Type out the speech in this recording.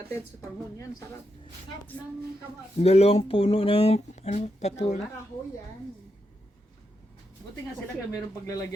Sa panghon yan, sarap. Sarap ng Dalawang puno ng ano, patula. Kahoy yan. Buti nga sila kaya meron paglalagyan.